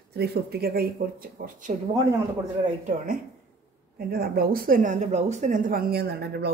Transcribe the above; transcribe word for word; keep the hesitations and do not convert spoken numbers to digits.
Three ഫിഫ്റ്റിക്കൊക്കെ ഈ കുറച്ച് കുറച്ച് ഒരുപാട് ഞാൻ കൊണ്ട് കൊടുത്തിട്ടൊരു ഐറ്റമാണ്. എന്റെ ബ്ലൗസ് തന്നെ, അതിന്റെ ബ്ലൗസ് തന്നെ എന്ത് ഭംഗിയാണെന്നുണ്ട്. എന്റെ ബ്ലൗസ്.